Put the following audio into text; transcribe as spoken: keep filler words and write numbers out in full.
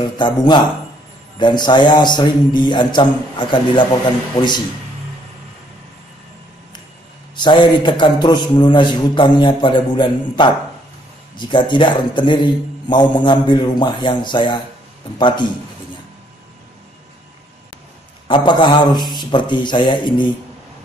Serta bunga, dan saya sering diancam akan dilaporkan ke polisi. Saya ditekan terus melunasi hutangnya pada bulan empat. Jika tidak, rentenir mau mengambil rumah yang saya tempati, katanya. Apakah harus seperti saya ini?